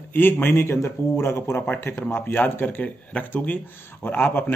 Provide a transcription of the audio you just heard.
एक महीने के अंदर पूरा का पूरा पाठ्यक्रम आप याद करके रख दोगे और आप अपने।